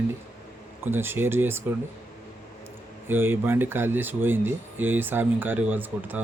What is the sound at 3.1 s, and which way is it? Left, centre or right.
Speech, centre.